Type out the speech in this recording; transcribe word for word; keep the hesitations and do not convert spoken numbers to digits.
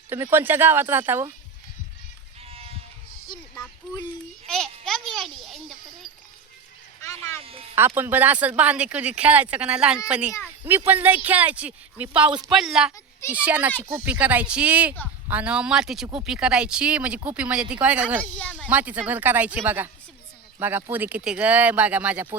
तुम्ही कोणत्या गावात राहता हो? इंदापूर ए रविवारी इंदापूर. आपण बरं असंच भांडे कधी खेळायचं का नाही लहानपणी? मी पण लय खेळायची. मी पाऊस पडला की शेणाची कुपी करायची आणि मातीची कुपी करायची. म्हणजे कुपी म्हणजे ती काय का घर, मातीचं घर करायची. बघा बघा पोरी किती गय, बघा माझ्या पोरी.